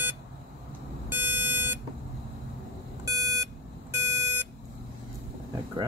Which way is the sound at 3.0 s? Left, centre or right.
Centre.